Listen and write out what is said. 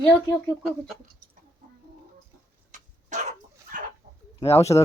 नाही, औषध.